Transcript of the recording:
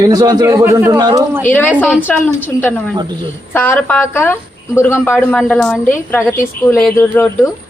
ఎన్ని సంవత్సరాలు బట్టి ఉంటున్నారు? 20 సంవత్సరాల నుంచి ఉంటున్నామండి. సారపాక బూర్గంపాడు మండలం అండి, ప్రగతి స్కూల్ ఎదురు రోడ్డు.